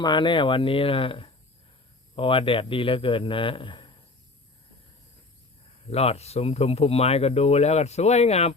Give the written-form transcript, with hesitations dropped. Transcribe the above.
มาแน่วันนี้นะ เพราะว่าแดดดีเหลือเกินนะ ลอดสุมทุมพุ่มไม้ก็ดูแล้วก็สวยงาม